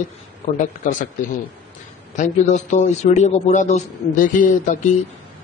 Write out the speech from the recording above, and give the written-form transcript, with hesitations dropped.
Contact कर सकते हैं। Thank you दोस्तों, इस वीडियो को पूरा देखिए ताकि।